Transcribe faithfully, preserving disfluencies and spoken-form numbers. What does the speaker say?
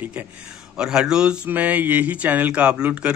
ठीक है। और हर रोज़ मैं यही चैनल का अपलोड कर।